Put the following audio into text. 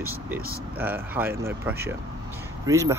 It's high and low pressure. The reason